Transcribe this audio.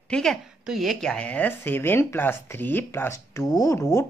ठीक है, तो ये क्या है 7 + 3 + 2 √।